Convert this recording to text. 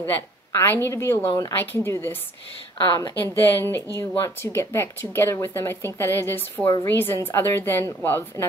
That I need to be alone, I can do this. And then you want to get back together with them. I think that it is for reasons other than love. And